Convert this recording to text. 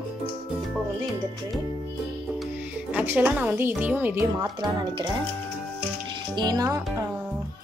இப்போ வந்து இந்த ட்ரே ஆக்சுவலாக நான் வந்து இதையும் இதையும் மாற்றலாம்னு நினைக்கிறேன். ஏன்னா